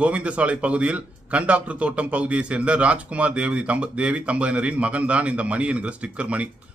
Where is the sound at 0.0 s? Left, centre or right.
Right.